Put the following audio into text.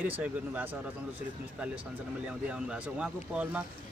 सहयोग गर्नुभएको छ र चन्द्रचुली फिल्म्स प्रालीले सञ्चालनमा ल्याउँदै आउनु भएको छ। उहाँको पहलमा।